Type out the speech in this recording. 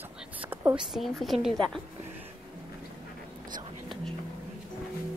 Let's go see if we can do that. So.